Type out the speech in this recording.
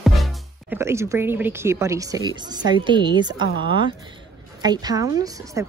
They've got these really, really cute bodysuits. So these are £8. So they've